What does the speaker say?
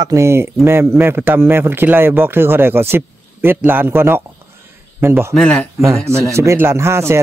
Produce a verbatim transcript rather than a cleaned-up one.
นี่แม่แม่ตามแม่เพิ่นคิดไล่บอกถือเขาได้ก็สิบเอ็ดล้านกว่าเนาะ แม่นบ่ แม่นแหละแม่นแหละแม่นแหละ สิบเอ็ดล้านห้าแสน.